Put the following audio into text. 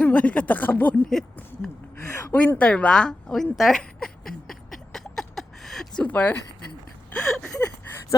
Mal ka takabonet. Winter ba? Winter? Super.